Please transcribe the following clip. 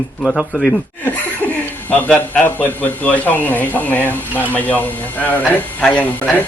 มาท็อปสุรินทร์ เอาก็เอาเปิดตัวช่องไหนช่องไหนอะมายองนะ อันนี้ถ่ายยังอันนี้